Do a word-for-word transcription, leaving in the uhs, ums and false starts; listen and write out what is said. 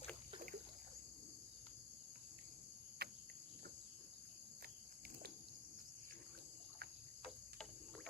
(no speech)